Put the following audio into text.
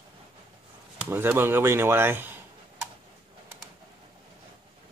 Mình sẽ bưng cái viên này qua đây.